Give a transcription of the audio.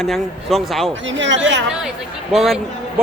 หยังสองสาว อันนี้เมียครับ บ่แม่น